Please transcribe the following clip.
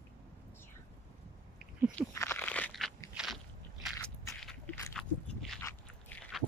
Yeah.